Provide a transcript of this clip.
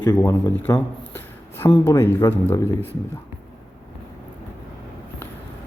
이렇게 구하는 거니까 3분의 2가 정답이 되겠습니다.